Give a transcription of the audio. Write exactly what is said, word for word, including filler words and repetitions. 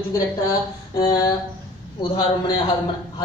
যুগের একটা উদাহরণ, মানে।